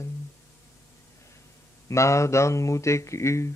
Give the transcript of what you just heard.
Maar dan moet ik u.